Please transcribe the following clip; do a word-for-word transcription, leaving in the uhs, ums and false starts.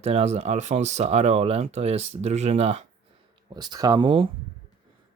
Tym razem Alfonsa Areolem, to jest drużyna West Hamu.